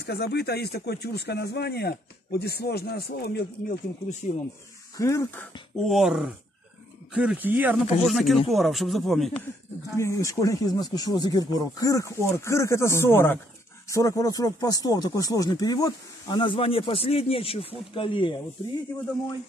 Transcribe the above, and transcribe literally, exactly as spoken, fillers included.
Забыто, есть такое тюркское название, вот здесь сложное слово мел- мелким курсивом. Кырк-ор. Кырк-ер, ну похоже на Киркоров, чтобы запомнить. Школьники из Москвы, что за Киркоров? Кырк-ор, Кырк это сорок. сорок ворот, сорок постов, такой сложный перевод. А название последнее Чуфут-Кале. Вот приедете вы домой.